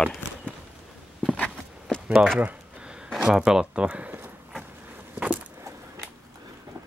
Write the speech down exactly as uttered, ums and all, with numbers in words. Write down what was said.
Tää on vähän pelottava.